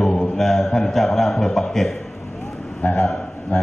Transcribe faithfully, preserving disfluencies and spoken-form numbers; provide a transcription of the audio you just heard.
นะท่านเจ้าคณะอำเภอปากเกร็ด นะครับนะ